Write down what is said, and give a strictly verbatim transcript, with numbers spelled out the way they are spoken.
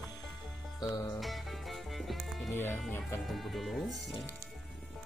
Eh, ini ya, menyiapkan tungku dulu ya.